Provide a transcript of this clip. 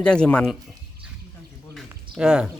จังสิมัน เออ